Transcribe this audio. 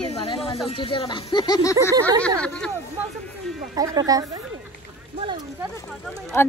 Hi Prakash.